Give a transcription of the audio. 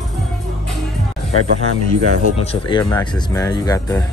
Right behind me, you got a whole bunch of Air Maxes, man. You got the